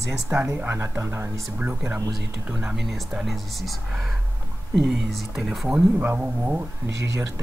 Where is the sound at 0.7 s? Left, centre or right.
Right.